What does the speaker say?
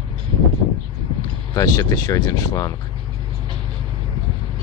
Тащит еще один шланг.